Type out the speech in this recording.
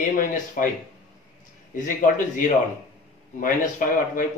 A minus 5 is equal to 0 అని, -5 అటువైపు.